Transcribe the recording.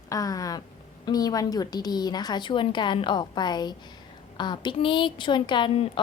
มีวันหยุดดีๆนะคะ ชวนกันออกไป ปิกนิกชวนกัน